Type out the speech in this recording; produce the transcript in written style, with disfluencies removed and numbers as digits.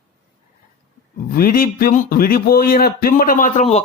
విడిపోయిన పిమ్మట మాత్రం.